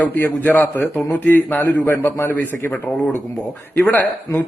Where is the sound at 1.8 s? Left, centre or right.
Left.